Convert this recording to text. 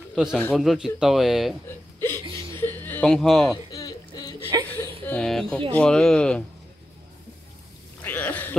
Tôi sẵn con rất chỉ tao ấy phong ho có qua đó.